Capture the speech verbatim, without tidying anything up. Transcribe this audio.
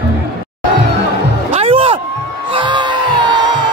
أيوه.